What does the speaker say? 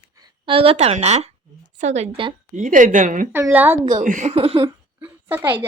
ಅದು ಗೊತ್ತಾವಣ ಸೊಗಜ್ಜ. ಈತ ಇದ್ದಾನೆ. ವ್ಲಾಗ್ ಸೊಕಾಯ್ಜ.